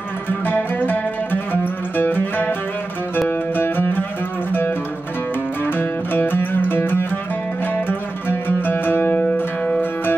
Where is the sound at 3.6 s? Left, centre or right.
Left.